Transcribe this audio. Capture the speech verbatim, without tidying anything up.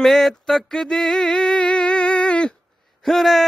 में तकदीर।